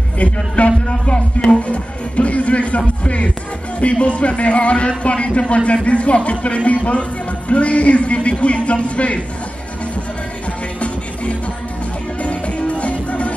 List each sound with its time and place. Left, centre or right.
0.7 s a man's voice: left
12.2 s music: left